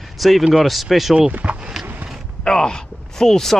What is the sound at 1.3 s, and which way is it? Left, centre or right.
Speech, right.